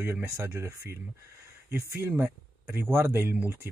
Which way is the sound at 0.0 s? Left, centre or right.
Right.